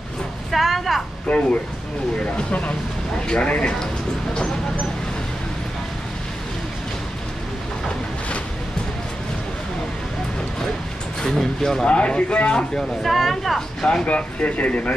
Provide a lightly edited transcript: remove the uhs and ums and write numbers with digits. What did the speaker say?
三个。够有的，够有的啦，是按呢尔。前缘标来，几个啊？三个。三个，谢谢你们。